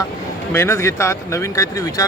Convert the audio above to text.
मेहनत घेतात, नवीन काहीतरी विचार.